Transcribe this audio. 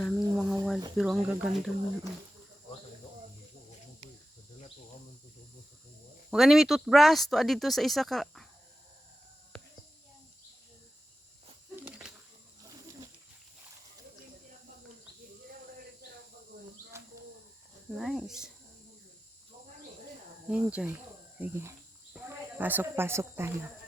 Daming mga wild pero ang gaganda niya. Oh. Wag ni may toothbrush to dito sa isa ka. Nice. Enjoy. Sige. Pasok-pasok tayo.